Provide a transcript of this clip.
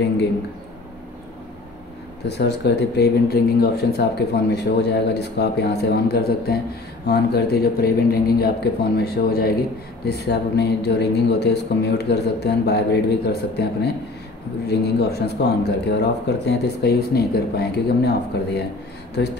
Ringing. तो search करते prevent ringing option आपके फ़ोन में शो हो जाएगा, जिसको आप यहाँ से ऑन कर सकते हैं। ऑन करते जो प्रीवेंट रिंगिंग आपके फ़ोन में शो हो जाएगी, जिससे आप अपनी जो रिंगिंग होती है उसको म्यूट कर सकते हैं, वाइब्रेट भी कर सकते हैं अपने रिंगिंग ऑप्शंस को ऑन करके। और ऑफ़ करते हैं तो इसका यूज़ नहीं कर पाएँ क्योंकि हमने ऑफ़ कर दिया है। तो इस